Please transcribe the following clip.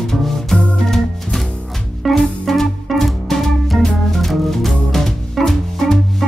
(no speech)